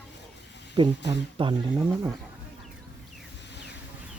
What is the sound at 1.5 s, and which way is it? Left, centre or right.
Speech, centre.